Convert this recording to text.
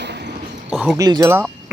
হুগলি জেলা।